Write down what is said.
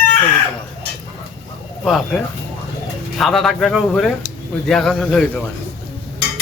ছবি তোমার। বাপরে, সাদা দাগ দেখা উপরে, ওই দেখা ছবি তোমার।